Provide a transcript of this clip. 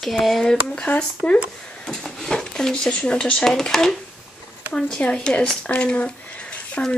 Gelben Kasten, damit ich das schön unterscheiden kann. Und ja, hier ist eine